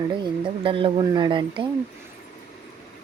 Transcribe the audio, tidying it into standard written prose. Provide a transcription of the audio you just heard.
ఎందుకు డల్లుగా ఉన్నాడంటే.